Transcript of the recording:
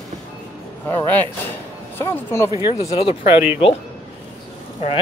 All right. So this one over here, there's another Proud Eagle. All right.